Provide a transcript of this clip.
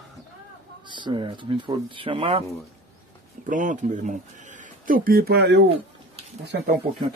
Certo, o menino foi te chamar. Foi. Pronto, meu irmão. Então, Pipa, eu vou sentar um pouquinho aqui.